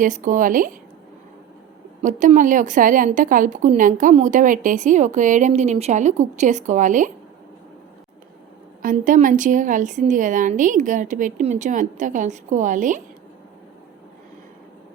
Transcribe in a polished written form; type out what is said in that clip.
చేసుకోవాలి. మొత్తం మళ్ళీ ఒకసారి అంతా కలుపుకున్నాక మూత పెట్టేసి ఒక 7-8 నిమిషాలు కుక్ చేసుకోవాలి. అంతా మంచిగా కలిసింది కదా అండి. గరిటె పెట్టి మంచిగా అంతా కలుపుకోవాలి.